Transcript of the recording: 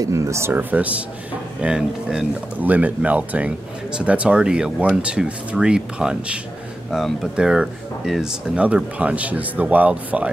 The surface and limit melting. So that's already a 1, 2, 3 punch. But there is another punch, is the wildfire.